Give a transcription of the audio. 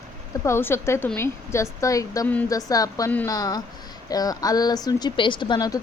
तर पाहू शकताय तुम्ही, जास्त एकदम जसं आपण आलं लसूणची पेस्ट बनवतो.